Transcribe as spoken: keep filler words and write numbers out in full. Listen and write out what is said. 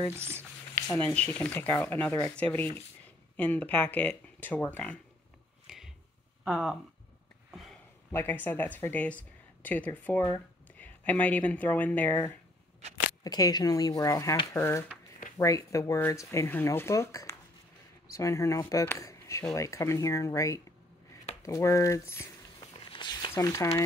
And then she can pick out another activity in the packet to work on. Um, like I said, that's for days two through four. I might even throw in there occasionally where I'll have her write the words in her notebook. So in her notebook, she'll like come in here and write the words sometimes.